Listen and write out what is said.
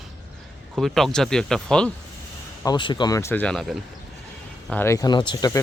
খুবই টক জাতীয় একটা ফল, অবশ্যই কমেন্টসে জানাবেন। আর এখানে হচ্ছে একটা।